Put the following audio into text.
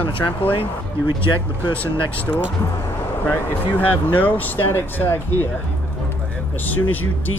On a trampoline, you eject the person next door, right? If you have no static tag here, as soon as you